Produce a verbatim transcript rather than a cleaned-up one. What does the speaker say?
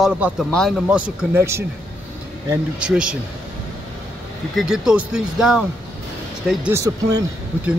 All about the mind to muscle connection and nutrition. You could get those things down, stay disciplined with your